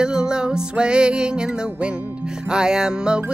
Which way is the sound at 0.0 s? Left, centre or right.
Centre.